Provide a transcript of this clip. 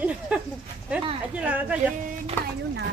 Chỉ là cái gì?